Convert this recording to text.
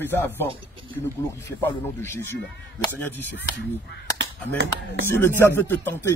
Faisais avant, qui ne glorifiait pas le nom de Jésus, là. Le Seigneur dit c'est fini. Amen. Si le diable veut te tenter,